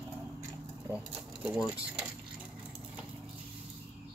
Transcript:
Well, if it works.